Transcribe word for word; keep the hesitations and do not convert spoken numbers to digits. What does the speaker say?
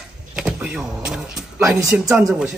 哎呦，来，你先站着，我先。